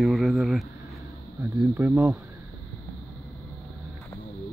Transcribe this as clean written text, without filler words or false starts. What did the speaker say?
Уже даже один поймал.